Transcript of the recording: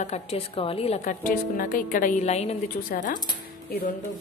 Cut చేసుకోవాలి. ఇలా cut చేసుకున్నాక ఇక్కడ ఈ లైన్ ఉంది చూసారా, ఈ రెండు.